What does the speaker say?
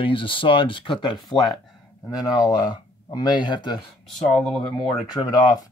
Going to use a saw and just cut that flat, and then I may have to saw a little bit more to trim it off.